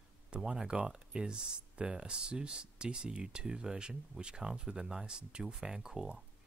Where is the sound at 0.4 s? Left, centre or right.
Centre.